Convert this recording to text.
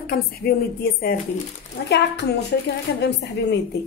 كنمسح بهم يدي ساردين، ما كيعقموش ولكن غير كنبغي نمسح بهم يدي.